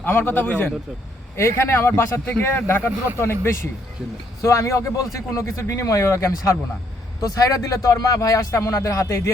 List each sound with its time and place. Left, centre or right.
0.0 s a man's voice: left
1.4 s a man's voice: left